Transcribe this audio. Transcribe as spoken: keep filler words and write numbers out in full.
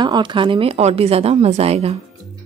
और खाने में और भी ज़्यादा मज़ा आएगा।